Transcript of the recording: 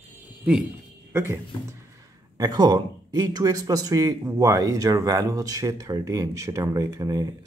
B. ওকে, এখন এই 2x plus 3y যার ভ্যালু হচ্ছে 13, সেটা আমরা এখানে।